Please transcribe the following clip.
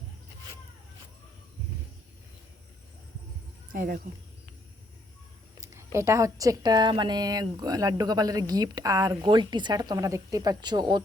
এই দেখো, এটা হচ্ছে একটা মানে লাড্ডু গোপালের গিফট আর gold T shirt, তোমরা দেখতেই পাচ্ছ। ও।